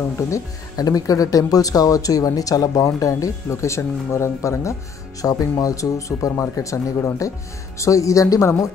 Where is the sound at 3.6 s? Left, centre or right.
Left.